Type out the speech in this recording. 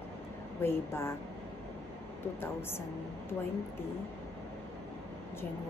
Way back 2020, January.